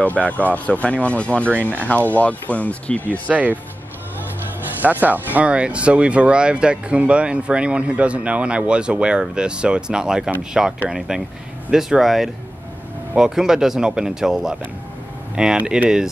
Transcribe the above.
Go back off. So if anyone was wondering how log flumes keep you safe, that's how. All right, so we've arrived at Kumba, and for anyone who doesn't know, and I was aware of this, so it's not like I'm shocked or anything, this ride, well, Kumba doesn't open until 11, and it is